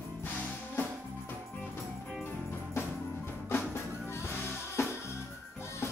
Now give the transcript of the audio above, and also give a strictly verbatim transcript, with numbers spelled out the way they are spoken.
(no speech)